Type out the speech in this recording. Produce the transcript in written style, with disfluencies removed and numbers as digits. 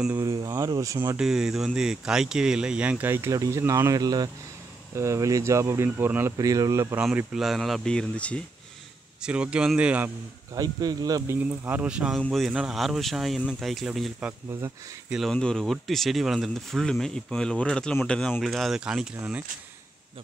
வந்து ஒரு 6 வருஷமாட்டு இது வந்து காய்க்கவே இல்லை. ஏன் காய்க்கல அப்படின்னு சொல்லி நானும் இல்லை வெளியே ஜாப் அப்படின்னு போகிறனால பெரிய லெவலில் பராமரிப்பு இல்லாதனால அப்படியே இருந்துச்சு. சரி ஓகே, வந்து காய்ப்பே இல்லை அப்படிங்கும்போது 6 வருஷம் ஆகும்போது என்னடா 6 வருஷம் ஆகி என்ன காய்க்கல அப்படின்னு சொல்லி பார்க்கும்போது தான் இதில் வந்து ஒரு ஒட்டு செடி வளர்ந்துருந்து ஃபுல்லுமே. இப்போ இதில் ஒரு இடத்துல மட்டும் இருந்தால் உங்களுக்காக அதை காணிக்கிறேன் நான். இந்த.